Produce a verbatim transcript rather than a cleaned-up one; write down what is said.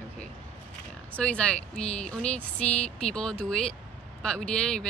Okay. Yeah. So it's like we only see people do it, but we didn't even.